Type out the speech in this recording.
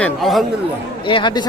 আলহামদুলিল্লাহ। এই হাড্ডি।